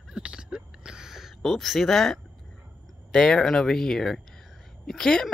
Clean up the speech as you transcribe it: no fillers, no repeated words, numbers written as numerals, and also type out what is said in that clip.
Oops, see that? There and over here. You can't.